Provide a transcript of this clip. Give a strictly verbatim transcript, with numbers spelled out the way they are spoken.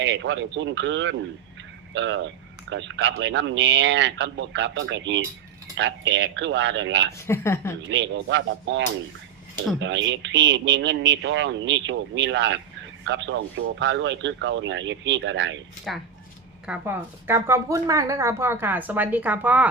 พอได้ทุนคืน เออก็กลับไว้นำแหน่คันบ่กลับมันก็สิตัดแตกคือว่านั่นล่ะ เลขออกมาบัดห้องเออก็ FC มีเงินมีทอง มีโชคมีลาภกับสองโจพารวยคือเก่าน่ะ FC ก็ได้ จ้ะ ค่ะพ่อกลับขอบคุณมากนะคะพ่อค่ะ สวัสดีค่ะพ่อ